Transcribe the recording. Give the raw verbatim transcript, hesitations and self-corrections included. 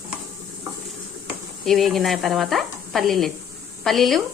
ఇవి వేగిన తర్వాత పల్లీలు పల్లీలు.